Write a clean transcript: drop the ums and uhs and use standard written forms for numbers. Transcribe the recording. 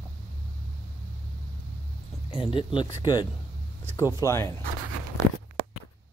And it looks good. Let's go flying.